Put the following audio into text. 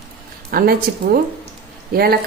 அன்னாச்சிப்பூ, ஏலக்காய்.